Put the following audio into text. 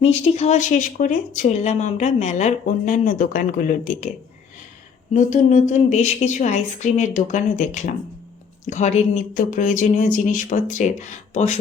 মিষ্টি খাওয়া শেষ করে চললাম আমরা মেলার অন্যান্য দোকানগুলোর দিকে। নতুন নতুন বেশ কিছু আইসক্রিমের দোকানও দেখলাম। ঘরের নিত্য প্রয়োজনীয় জিনিসপত্রের।